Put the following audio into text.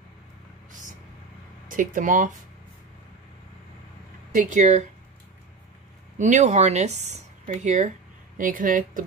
Just take them off. Take your new harness right here and you connect the